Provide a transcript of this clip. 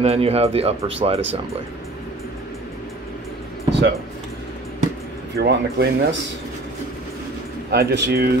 And then you have the upper slide assembly. So, if you're wanting to clean this, I just use